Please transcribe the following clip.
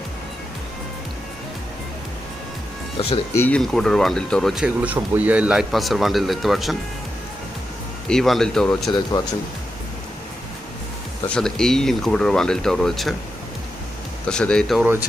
তার সাথে এই ইনকিউবেটর বান্ডিলটাও রয়েছে। এগুলো সব বইয়াই লাইট পাসের বান্ডিল দেখতে পাচ্ছেন। এই বান্ডিলটাও রয়েছে দেখতে পাচ্ছেন। তার সাথে এই ইনকিউবেটর বান্ডিলটাও রয়েছে। তার সাথে এটাও রয়েছে।